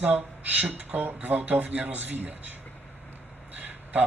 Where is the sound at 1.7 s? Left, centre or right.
Right.